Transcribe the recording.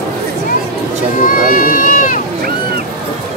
Echando rayo.